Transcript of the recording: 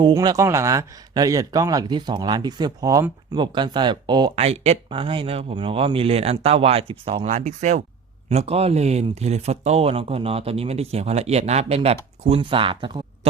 งและกล้องหลังนะรายละเอียดกล้องหลักอยู่ที่ 2 ล้านพิกเซลพร้อมระบบกันสั่นแบบ OIS มาให้นะครับผมแล้วก็มีเลนส์ ultra wide 12 ล้านพิกเซล แล้วก็เลนส์ telephoto น้องก็เนาะตอนนี้ไม่ได้เขียนความละเอียดนะ เป็นแบบคูณ3นะครับ